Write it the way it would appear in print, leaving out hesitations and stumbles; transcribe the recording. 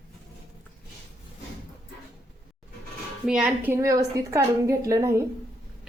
मी आणखीन व्यवस्थित काढून घेतलं नाही.